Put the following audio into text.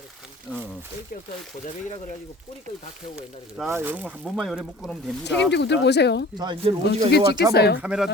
어. 이렇게 없어요. 고자백이라 그래가지고 뿌리까지 다 태우고 옛날에 그랬어요. 자, 요런 거 한 번만 요래 묶어놓으면 됩니다. 책임지고 들고 오세요. 자, 이제 로지가 두 개 요와 찍겠어요? 카메라.